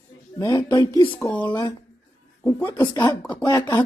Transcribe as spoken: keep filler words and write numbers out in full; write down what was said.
Né? Estão em que escola? Com quantas cargas, qual é a carga?